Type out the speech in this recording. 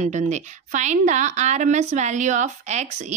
ఉంటుంది. Find the RMS value of X.